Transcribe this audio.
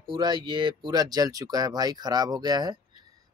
पूरा ये पूरा जल चुका है भाई, ख़राब हो गया है।